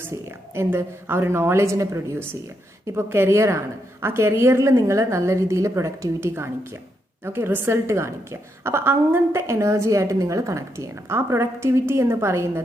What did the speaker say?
ചെയ്യുക. എന്ത്? ആ ഒരു നോളജിനെ പ്രൊഡ്യൂസ് ചെയ്യുക. ഇപ്പോൾ കരിയറാണ്, ആ കരിയറിൽ നിങ്ങൾ നല്ല രീതിയിൽ പ്രൊഡക്ടിവിറ്റി കാണിക്കുക, ഓക്കെ, റിസൾട്ട് കാണിക്കുക. അപ്പോൾ അങ്ങനത്തെ എനർജി ആയിട്ട് നിങ്ങൾ കണക്ട് ചെയ്യണം. ആ പ്രൊഡക്ടിവിറ്റി എന്ന് പറയുന്നത്.